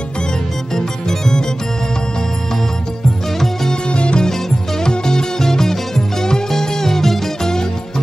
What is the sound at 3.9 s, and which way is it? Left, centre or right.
Music, left.